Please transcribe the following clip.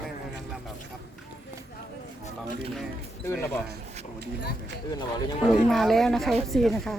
ตื่นแล้วบอก ตื่นแล้วบอกหรือยัง ลุงมาแล้วนะคะ FC นะคะ